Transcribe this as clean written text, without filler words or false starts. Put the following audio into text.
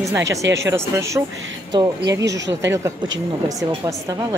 Не знаю, сейчас я еще раз спрошу, то я вижу, что на тарелках очень много всего пооставалось.